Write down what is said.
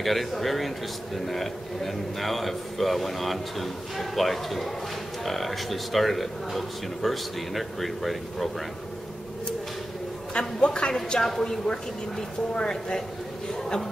Got very interested in that, and then now I've went on to apply to, actually started at Wilkes University in their creative writing program. And what kind of job were you working in before that? And